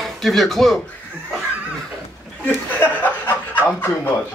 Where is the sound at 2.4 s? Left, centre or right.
Left.